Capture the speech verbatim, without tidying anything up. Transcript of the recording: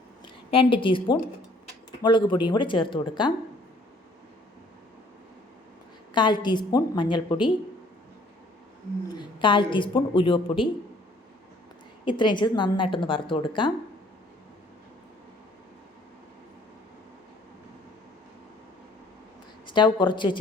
രണ്ട് ടീസ്പൂൺ മുളക് പൊടിയും കൂടെ ചേർത്ത് കൊടുക്കാം. കാൽ ടീസ്പൂൺ മഞ്ഞൾപ്പൊടി, കാൽ ടീസ്പൂൺ ഉലുവപ്പൊടി. ഇത്രയും ചെയ്ത് നന്നായിട്ടൊന്ന് വറുത്ത് കൊടുക്കാം. സ്റ്റൗ കുറച്ച് വെച്ച്.